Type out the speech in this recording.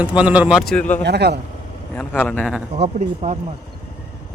ఎంతమంది ఉన్నారు మార్చిలో? వెనకాల. వెనకాలనే. ఒకప్పుడు ఇది పాత మార్చి.